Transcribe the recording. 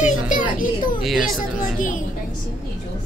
Itu, iya, satu lagi.